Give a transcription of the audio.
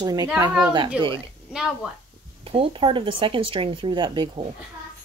Make my hole that big. Now what? Pull part of the second string through that big hole.